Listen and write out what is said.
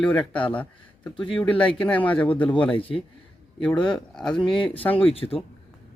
एकटा आला, तर तुझी एवढी लायकी नाही माझ्याबद्दल बोलायची, एवढं आज मी सांगू इच्छितो.